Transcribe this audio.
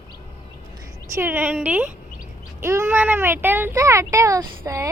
చూడండి, ఇవి మనం ఎటు వెళ్తే అటే వస్తాయి.